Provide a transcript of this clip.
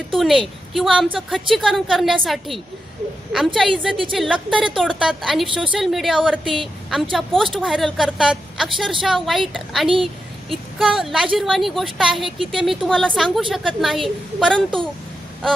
हेतूने किंवा आमचं खच्चीकरण करण्यासाठी आमच्या इज्जतीचे लक्तरे तोडतात आणि सोशल मीडियावरती आमच्या पोस्ट व्हायरल करतात. अक्षरशः वाईट आणि इतकं लाजीरवाणी गोष्ट आहे की ते मी तुम्हाला सांगू शकत नाही, परंतु.